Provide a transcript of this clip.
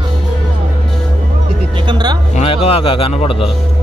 ఎక్కడ్రా? ఎక్కవాక కనపడదు.